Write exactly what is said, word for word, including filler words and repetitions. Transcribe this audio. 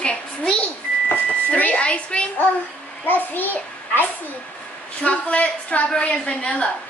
Okay. Three. Three ice cream? Um, no, three icy. Chocolate, strawberry, and vanilla.